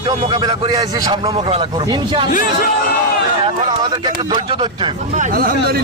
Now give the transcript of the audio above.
মোকাবিলা করে আইছি, সামনে মোকাবিলা করবো। এখন আমাদেরকে একটু ধৈর্য ধরতে হইব।